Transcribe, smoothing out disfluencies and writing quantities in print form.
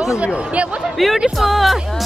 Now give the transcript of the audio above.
Beautiful.